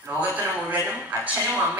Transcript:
ലോകത്തിന് മുഴുവനും അച്ഛനും അമ്മയും.